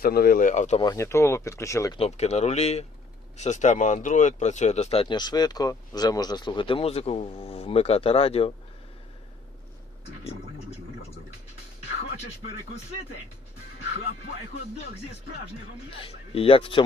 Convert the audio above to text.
Встановили автомагнітолу, підключили кнопки на рулі. Система Android працює достатньо швидко, вже можна слухати музику, вмикати радіо. Хочеш перекусити? Хапай хот-дог зі справжнього м'яса. І як в цьому